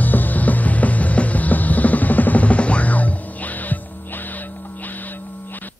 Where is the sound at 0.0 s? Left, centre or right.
Left.